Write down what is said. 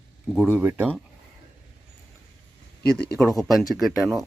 గొడుగు పెట్టాం. ఇది ఇక్కడ ఒక పంచి కట్టాను.